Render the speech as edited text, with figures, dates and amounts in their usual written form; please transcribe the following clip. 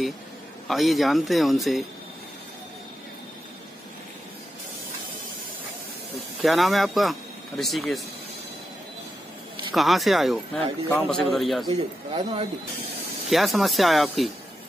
आइए जानते हैं उनसे। क्या नाम है आपका? ऋषिकेश। कहाँ से आए हो? मैं गाँव बसे बदरिया से। क्या समस्या है आपकी?